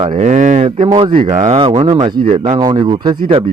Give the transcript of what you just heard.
ပါတယ်။သင်္ဘောစေ့ကဝမ်းတွင်းမှာရှိတဲ့သန်ကောင်တွေကိုဖျက်ဆီးတတ်ပြီး